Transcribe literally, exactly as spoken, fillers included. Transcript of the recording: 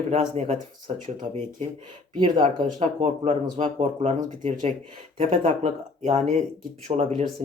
Biraz negatif saçıyor tabii ki. Bir de arkadaşlar korkularınız var. Korkularınız bitirecek. Tepe taklak yani gitmiş olabilirsiniz.